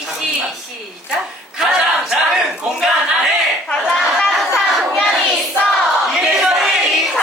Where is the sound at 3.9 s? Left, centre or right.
Centre.